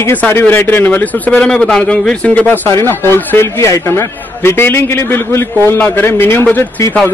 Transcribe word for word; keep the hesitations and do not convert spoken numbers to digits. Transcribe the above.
की सारी वैरायटी रहने वाली। सबसे पहले मैं बताना चाहूंगा वीर्स, इनके पास सारी ना होलसेल की आइटम है। रिटेलिंग के लिए बिल्कुल कॉल ना करें। Minimum budget three thousand.